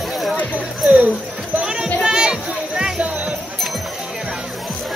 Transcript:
Two.